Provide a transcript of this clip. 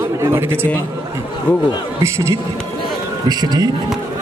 থেকে গুগু। বিশ্বজিৎ, বিশ্বজিৎ।